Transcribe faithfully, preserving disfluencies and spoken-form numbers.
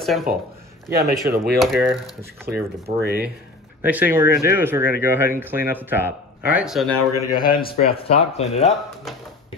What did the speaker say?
Simple. You gotta make sure the wheel here is clear of debris. Next thing we're gonna do is we're gonna go ahead and clean up the top. All right, so now we're gonna go ahead and spray off the top, clean it up.